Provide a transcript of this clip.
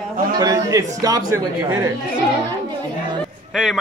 But it stops it when you hit it. Hey, my